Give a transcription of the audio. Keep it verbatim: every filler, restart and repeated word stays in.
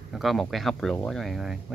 Nó có một cái hốc lũa chỗ này.